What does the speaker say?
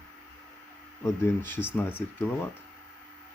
1,16 кВт.